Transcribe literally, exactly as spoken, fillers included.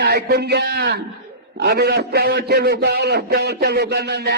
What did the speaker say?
ऐकून घ्या. आम्ही रस्त्यावरचे लोक, रस्त्यावरच्या लोकांना न्याय.